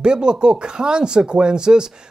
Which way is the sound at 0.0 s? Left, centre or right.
Right.